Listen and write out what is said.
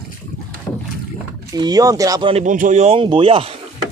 Iyon, tinapon na ni Bunso yung buya.